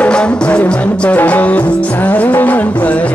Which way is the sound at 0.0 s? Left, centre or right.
Centre.